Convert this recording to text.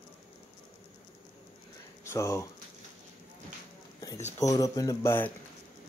So I just pulled up in the back.